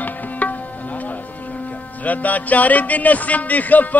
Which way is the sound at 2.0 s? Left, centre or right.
Left.